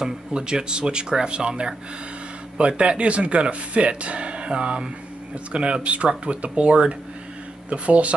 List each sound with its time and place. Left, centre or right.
0.3 s speech: right